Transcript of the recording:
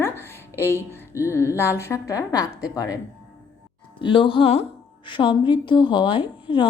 এই লাল শাকটা রাখতে পারেন। লোহা সমৃদ্ধ হওয়ায়।